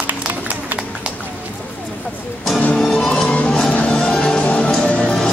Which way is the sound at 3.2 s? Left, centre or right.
Left.